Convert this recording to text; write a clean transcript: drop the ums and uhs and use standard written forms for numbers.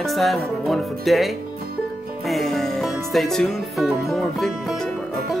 Next time, have a wonderful day, and stay tuned for more videos of our upcoming.